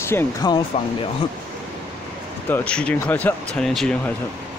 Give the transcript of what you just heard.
线靠枋寮的区间快车，柴电区间快车。